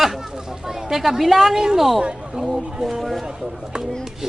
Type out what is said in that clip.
Teka, bilangin mo. 2, 4, 2,